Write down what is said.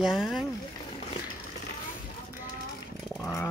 Yang.